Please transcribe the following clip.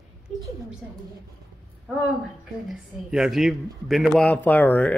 Get your nose out of there. Oh my goodness sake. Yeah, if you've been to Wildflower or